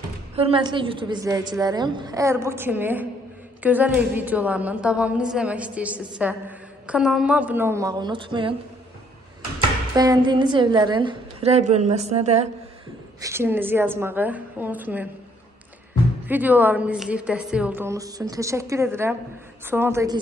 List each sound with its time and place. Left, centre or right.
0.4 s a woman's voice: centre
9.9 s a woman's voice: centre
13.2 s a woman's voice: centre
16.3 s a woman's voice: centre